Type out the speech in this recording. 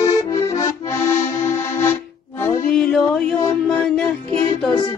Paviliojo mane kitos.